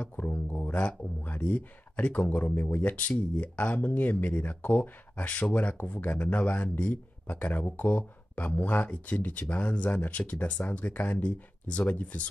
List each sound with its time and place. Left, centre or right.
0.0 s speech: left